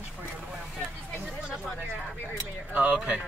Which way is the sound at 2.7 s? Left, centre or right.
Right.